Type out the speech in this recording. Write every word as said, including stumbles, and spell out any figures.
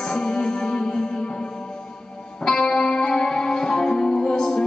Sea.